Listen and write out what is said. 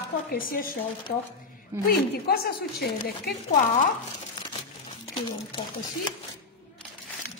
Che si è sciolto. Quindi cosa succede? Che qua, chiudo un po' così.